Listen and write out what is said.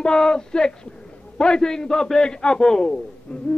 Number 6, Biting the Big Apple.